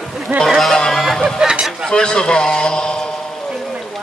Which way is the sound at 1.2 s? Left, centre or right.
Centre.